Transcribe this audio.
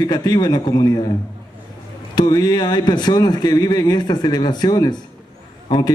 Significativo en la comunidad. Todavía hay personas que viven estas celebraciones, aunque